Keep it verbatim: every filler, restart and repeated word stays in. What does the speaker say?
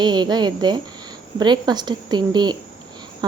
ಬೇಗ ಎದ್ದೆ. ಬ್ರೇಕ್ಫಾಸ್ಟಿಗೆ ತಿಂಡಿ.